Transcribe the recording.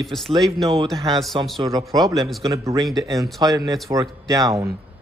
If a slave node has some sort of problem, it's going to bring the entire network down.